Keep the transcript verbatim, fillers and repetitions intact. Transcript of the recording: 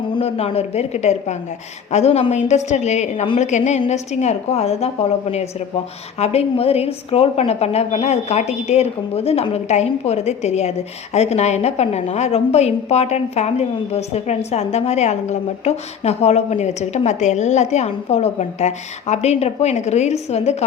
முந்நூறு நானூறு பேர்கிட்ட இருப்பாங்க. அதுவும் நம்ம இன்ட்ரெஸ்டட், நம்மளுக்கு என்ன இன்ட்ரெஸ்டிங்காக இருக்கோ அதை தான் ஃபாலோ பண்ணி வச்சுருப்போம். அப்படிங்கும்போது ரீல்ஸ் ஸ்க்ரோல் பண்ண பண்ண பண்ண அது காட்டிக்கிட்டே இருக்கும்போது நம்மளுக்கு டைம் போகிறதே தெரியாது. அதுக்கு நான் என்ன பண்ணேன்னா, ரொம்ப important family members, friends அந்த மாதிரி ஆளுங்களை மட்டும் நான் ஃபாலோ பண்ணி வச்சுக்கிட்டு மற்ற எல்லாத்தையும் அன்ஃபாலோ பண்ணிட்டேன். அப்படின்றப்போ எனக்கு ரீல்ஸ் வந்து.